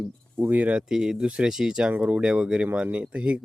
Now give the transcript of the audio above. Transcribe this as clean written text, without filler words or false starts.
उभी राहते, दुसऱ्या शेळीच्या अंगावर उड्या वगैरे मारणे, तर हे.